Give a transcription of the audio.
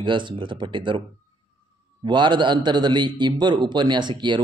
ಮೃತಪಟ್ಟಿದ್ದರು. ವಾರದ ಅಂತರದಲ್ಲಿ ಇಬ್ಬರು ಉಪನ್ಯಾಸಕಿಯರು.